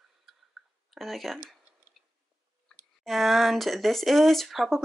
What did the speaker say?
I like it. And this is probably